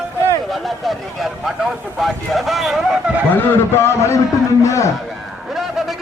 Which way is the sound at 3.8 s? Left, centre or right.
Left.